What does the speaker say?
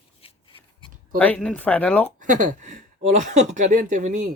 เฮ้ยนั่นแฝดนรก โอลาการเดียนเจมินี่